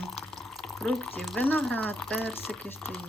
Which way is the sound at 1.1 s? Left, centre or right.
Centre.